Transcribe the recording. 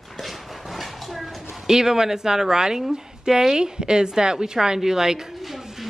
Even when it's not a riding day, is that we try and do like